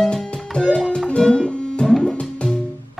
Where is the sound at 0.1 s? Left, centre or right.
Left.